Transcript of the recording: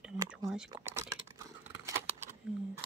좋아하실 것 같아요. 그래서.